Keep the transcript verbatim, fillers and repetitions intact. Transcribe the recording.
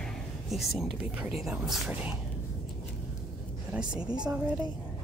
These seem to be pretty. That one's pretty. Did I see these already?